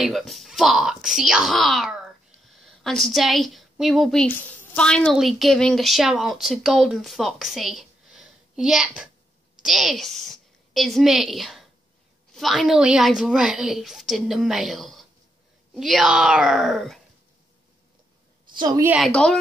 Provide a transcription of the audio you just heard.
Favorite Fox, yar! And today we will be finally giving a shout out to Golden Foxy. Yep, this is me. Finally, I've arrived in the mail. Yar! So yeah, Golden